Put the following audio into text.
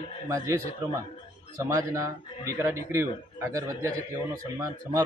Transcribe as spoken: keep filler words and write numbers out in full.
માં જે ક્ષેત્રોમાં સમાજના દીકરા દીકરીઓ આગળ વધ્યા છે તેઓનો સન્માન સમારોહ.